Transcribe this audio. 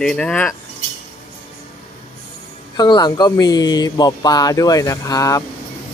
เลยนะฮะ ข้างหลังก็มีบ่อปลาด้วยนะครับ